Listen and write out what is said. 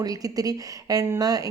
മുകളിലേക്ക് ഇത്തിരി എണ്ണ.